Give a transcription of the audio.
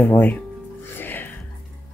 Живой.